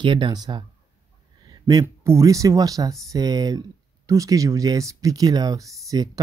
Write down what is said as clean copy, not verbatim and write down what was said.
Qui est dans ça. Mais pour recevoir ça, c'est tout ce que je vous ai expliqué là, c'est.